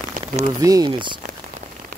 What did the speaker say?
The ravine is